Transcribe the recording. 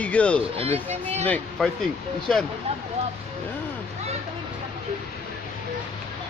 Eagle and the snake fighting. Ishan. Yeah.